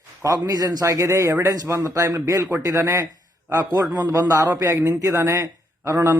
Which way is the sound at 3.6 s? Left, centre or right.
Right.